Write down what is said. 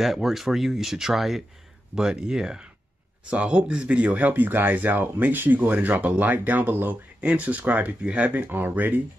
That works for you, you should try it. But yeah. So I hope this video helped you guys out. Make sure you go ahead and drop a like down below and subscribe if you haven't already.